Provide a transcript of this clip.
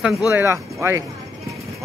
辛苦你啦，喂。